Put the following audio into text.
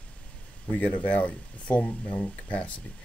We get a value, the full memory capacity.